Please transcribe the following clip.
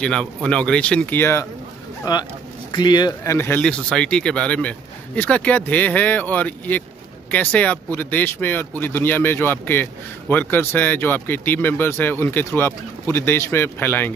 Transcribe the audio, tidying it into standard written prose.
Inauguration किया clear and healthy society के बारे में, इसका क्या ध्येय है और ये कैसे आप पूरे देश में और पूरी दुनिया में जो आपके वर्कर्स हैं, जो आपके टीम मेंबर्स हैं, उनके थ्रू आप पूरे देश में फैलाएंगे?